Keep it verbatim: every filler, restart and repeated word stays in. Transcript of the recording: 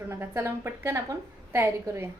नका. चला मग पटकन आपण तयारी करूया.